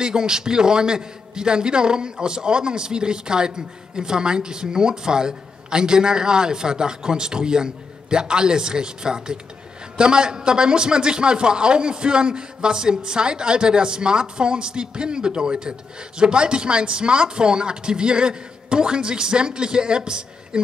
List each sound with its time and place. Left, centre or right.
0.0 s a man's voice: right